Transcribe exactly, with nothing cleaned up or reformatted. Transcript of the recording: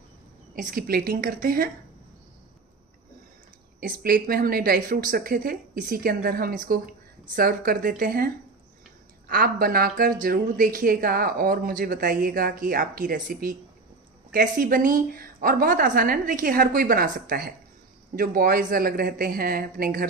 इसकी प्लेटिंग करते हैं। इस प्लेट में हमने ड्राई फ्रूट्स रखे थे, इसी के अंदर हम इसको सर्व कर देते हैं। आप बनाकर ज़रूर देखिएगा और मुझे बताइएगा कि आपकी रेसिपी कैसी बनी। और बहुत आसान है ना, देखिए हर कोई बना सकता है। जो बॉयज़ अलग रहते हैं अपने घर।